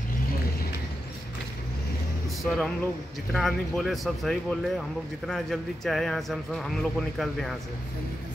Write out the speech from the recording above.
Sir हम लोग जितना आदमी बोले सब सही बोले। हम लोग जितना जल्दी चाहे यहाँ से हम लोग को निकाल दें यहाँ से।